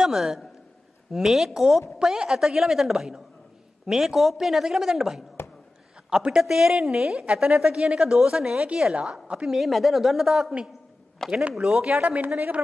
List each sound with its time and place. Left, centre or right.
0.0 s a man's voice: centre
9.5 s speech: centre
11.2 s speech: centre
11.5 s a woman's voice: centre
11.8 s a woman's voice: right